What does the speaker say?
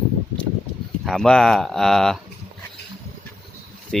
ถามว่า สี